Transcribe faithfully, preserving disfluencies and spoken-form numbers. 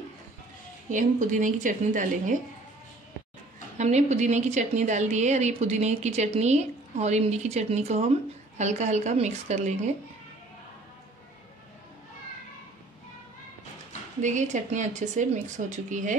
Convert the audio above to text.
ये हम पुदीने की चटनी डालेंगे। हमने पुदीने की चटनी डाल दी है और ये पुदीने की चटनी और इमली की चटनी को हम हल्का हल्का मिक्स कर लेंगे। देखिए चटनी अच्छे से मिक्स हो चुकी है।